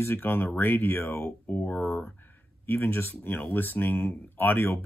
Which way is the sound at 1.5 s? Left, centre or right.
Left.